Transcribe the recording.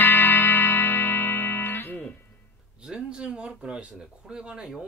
うん。全然悪くないですね。これがね、4